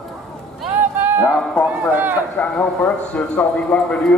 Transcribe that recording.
Ja, van Katja Helperts. Het zal niet lang meer duren.